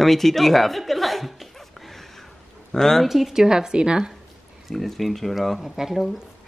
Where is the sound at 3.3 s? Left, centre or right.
Right.